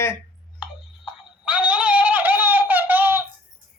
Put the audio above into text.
ನಾನು ಏನೋ ಹೇಳಿದ್ರೆ ಅದೇನೋ ಹೇಳ್ತೈತೆ.